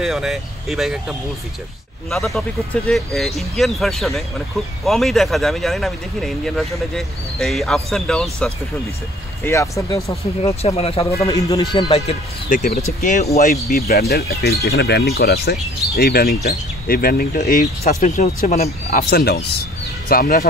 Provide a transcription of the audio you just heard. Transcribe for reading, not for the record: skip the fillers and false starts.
মানে এই বাইকের একটা মূল feature. Another topic হচ্ছে যে ইন্ডিয়ান ভার্সনে মানে খুব কমই দেখা যায়, আমি জানি না, আমি দেখি না ইন্ডিয়ান ভার্সনে যে এই ups and down suspension দিছে। এই ups and down suspension হচ্ছে মানে সাধারণত আমরা ইন্দোনেশিয়ান বাইকের দেখতে পাই, হচ্ছে KYB ব্র্যান্ডের একটা এখানে ব্র্যান্ডিং করা আছে। এই ব্র্যান্ডিংটা এই সাসপেনশন হচ্ছে মানে ups and downs. তো আমরা।